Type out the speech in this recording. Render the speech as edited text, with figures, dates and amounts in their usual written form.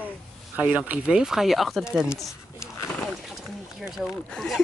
Ga je dan privé of ga je achter de tent? Ik ga toch niet hier zo...